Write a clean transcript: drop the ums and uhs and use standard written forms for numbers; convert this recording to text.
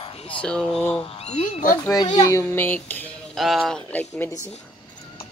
So, that's where do you make like medicine?